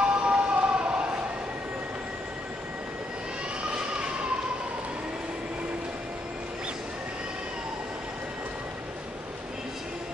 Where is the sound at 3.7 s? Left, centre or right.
Right.